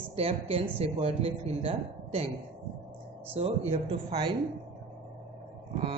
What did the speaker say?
Tap can separately fill the tank. So you have to find.